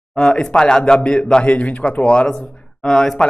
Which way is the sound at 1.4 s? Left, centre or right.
Left.